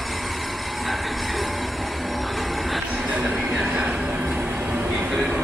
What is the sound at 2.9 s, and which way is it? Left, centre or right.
Train, centre.